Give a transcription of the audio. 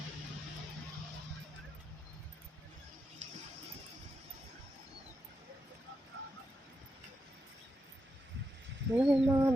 Hello mga.